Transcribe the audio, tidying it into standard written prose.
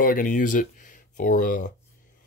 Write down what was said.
Probably going to use it for